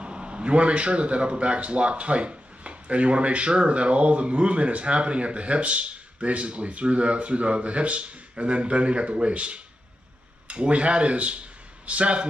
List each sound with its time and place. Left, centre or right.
0.0 s a man's voice: right